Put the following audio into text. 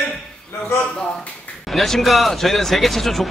안녕하십니까. 저희는 세계 최초.